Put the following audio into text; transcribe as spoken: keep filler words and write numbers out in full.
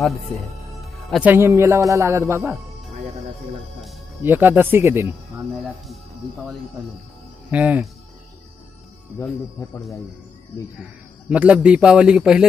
बाद से है। अच्छा, ये मेला वाला लागत बाबा? हाँ, एकादशी के लगता है। एकादशी के दिन। हाँ, मेला दीपावली के पहले। हैं। जौन भी पड़ जाएगी बीच में। मतलब दीपावली के पहले।